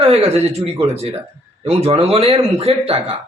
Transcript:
হয়ে গেছে যে চুরি করেছে এরা, এবং জনগণের মুখের টাকা।